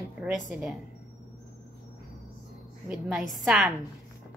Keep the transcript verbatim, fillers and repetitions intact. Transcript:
Resident with my son.